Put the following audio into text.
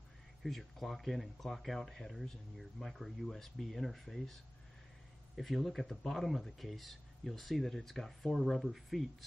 Here's your clock in and clock out headers and your micro USB interface. If you look at the bottom of the case, you'll see that it's got four rubber feet.